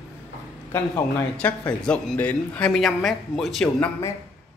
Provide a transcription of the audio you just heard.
Căn phòng này chắc phải rộng đến 25 m, mỗi chiều 5 m.